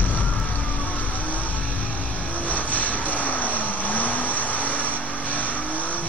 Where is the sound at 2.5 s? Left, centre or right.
Left.